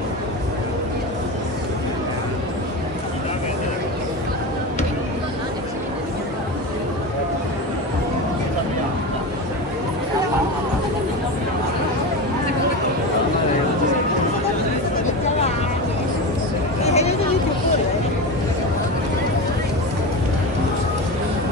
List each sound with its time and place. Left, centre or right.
16.8 s hubbub: left